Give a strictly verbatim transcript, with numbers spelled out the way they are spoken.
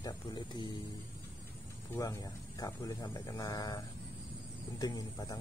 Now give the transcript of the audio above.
Tidak boleh dibuang ya, nggak boleh sampai kena gunting ini batang.